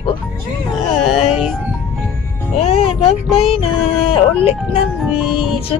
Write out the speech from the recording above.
Bye. Bye, bye-bye na. Uli na mi.